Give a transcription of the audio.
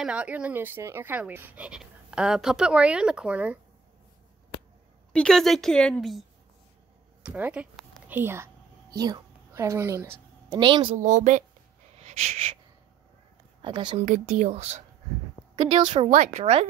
I'm out. You're the new student. You're kind of weird. Puppet, why are you in the corner? Because I can be. Okay. Hey, you, whatever your name is. The name's Lolbit. Shh. I got some good deals. Good deals for what? Drugs?